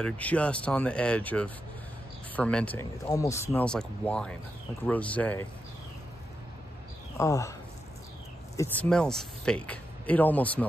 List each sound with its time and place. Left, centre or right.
0.0 s speech: centre
7.2 s speech: centre
8.5 s speech: centre